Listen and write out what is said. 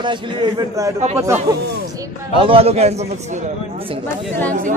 Actually even try to propose me. Although I look handsome, but still I'm single. But still I'm single.